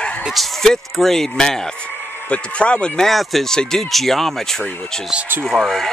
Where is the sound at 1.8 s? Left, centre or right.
Left.